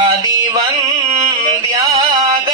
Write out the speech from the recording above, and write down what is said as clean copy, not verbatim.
Vandya.